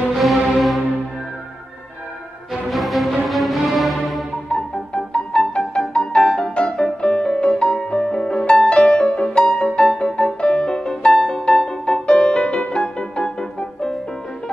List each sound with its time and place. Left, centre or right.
0.1 s music: centre
2.5 s music: centre
4.5 s music: centre